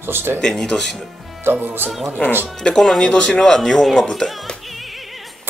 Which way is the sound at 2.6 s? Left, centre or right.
Centre.